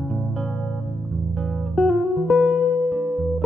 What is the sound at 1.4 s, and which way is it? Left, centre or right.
Music, centre.